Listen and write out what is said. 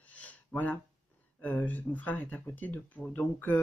Voilà. Mon frère est à côté de Pau. Donc,